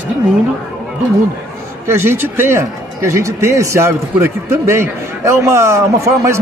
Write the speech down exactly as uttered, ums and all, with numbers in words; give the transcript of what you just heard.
Do mundo, do mundo. Que a gente tenha, que a gente tenha esse hábito por aqui também. É uma, uma forma mais